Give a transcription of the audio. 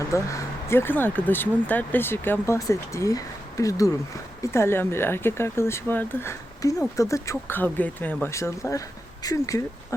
Yakın arkadaşımın dertleşirken bahsettiği bir durum. İtalyan bir erkek arkadaşı vardı. Bir noktada çok kavga etmeye başladılar. Çünkü